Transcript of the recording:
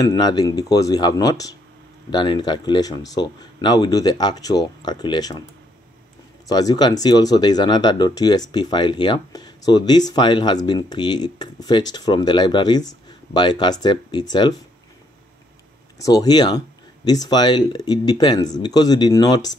Nothing, because we have not done any calculation. So now we do the actual calculation. So as you can see also, there is another .usp file here. So this file has been fetched from the libraries by CASTEP itself. So here, this file, it depends, because we did not